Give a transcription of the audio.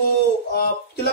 Tilak.